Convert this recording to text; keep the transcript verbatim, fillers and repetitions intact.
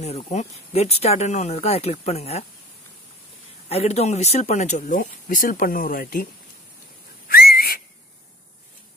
இருக்கும். கெட் ஸ்டார்ட்னு ஒன்று இருக்கும், அதை கிளிக் பண்ணுங்கள். அதுக்கடுத்து உங்கள் விசில் பண்ண சொல்லும். விசில் பண்ண ஒரு வாட்டி.